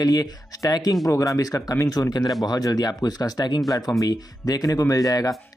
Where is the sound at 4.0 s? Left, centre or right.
Left.